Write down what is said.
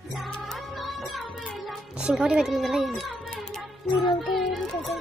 सिंखावरि बायदि मोनजालायो आं। मिलौदो मिलौदो।